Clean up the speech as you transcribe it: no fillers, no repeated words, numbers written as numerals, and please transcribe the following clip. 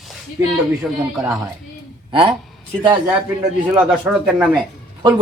পিণ্ড বিসর্জন করা হয়। হ্যাঁ, সীতা যা পিণ্ড দিয়েছিল দশরথের নামে।